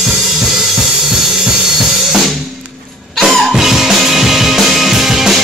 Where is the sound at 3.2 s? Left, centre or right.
Centre.